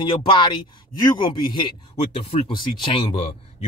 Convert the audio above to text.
In your body, you gonna be hit with the frequency chamber. You